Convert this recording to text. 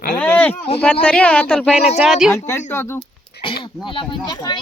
ઊભા તો રહ્યો, અતુલભાઈને જવા દ્યો. તું.